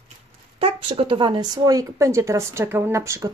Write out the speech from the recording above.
Tak przygotowany słoik będzie teraz czekał na przygotowanie.